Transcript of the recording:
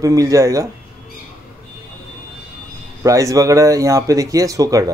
पे मिल जाएगा। प्राइस वगैरह यहाँ पे देखिए शो कर रहा है।